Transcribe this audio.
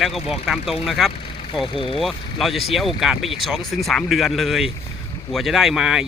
แล้วก็บอกตามตรงนะครับโอ้โห เราจะเสียโอกาสไปอีก2-3 เดือนเลย กว่าจะได้มา